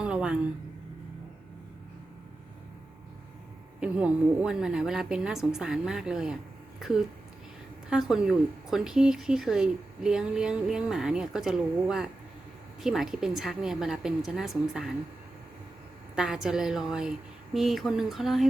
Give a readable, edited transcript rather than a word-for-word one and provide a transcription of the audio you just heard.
ระวัง เป็นห่วงหมูอ้วนมันนะเวลาเป็นน่าสงสารมากเลยอะ่ะ คือ ถ้าคนอยู่คนที่เคยเลี้ยงหมาเนี่ยก็จะรู้ว่าที่หมาที่เป็นชักเนี่ยเวลาเป็นจะน่าสงสาร ตาจะลอยๆ มีคนนึงเขาเล่าให้